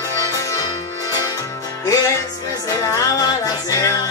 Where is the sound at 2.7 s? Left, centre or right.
Left.